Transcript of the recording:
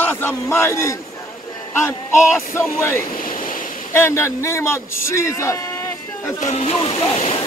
Has a mighty and awesome way. In the name of Jesus, is going to use that.